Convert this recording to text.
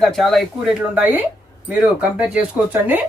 చాలా ఎక్కువ రేట్లు ఉంటాయి, మీరు కంపేర్ చేసుకోవచ్చు అండి.